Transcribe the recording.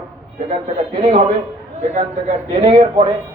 সেখান থেকে ট্রেনিং হবে, সেখান থেকে ট্রেনিংয়ের পরে।